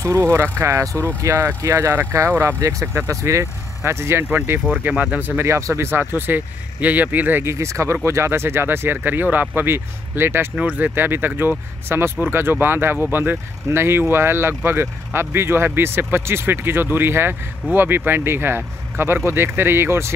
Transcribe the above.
शुरू हो रखा है, शुरू किया जा रखा है। और आप देख सकते हैं तस्वीरें HGN 24 के माध्यम से। मेरी आप सभी साथियों से यही अपील रहेगी कि इस खबर को ज़्यादा से ज़्यादा शेयर करिए। और आपको अभी लेटेस्ट न्यूज़ देते हैं। अभी तक जो समसपुर का जो बांध है वो बंद नहीं हुआ है, लगभग अब भी जो है 20 से 25 फीट की जो दूरी है वो अभी पेंडिंग है। खबर को देखते रहिएगा और।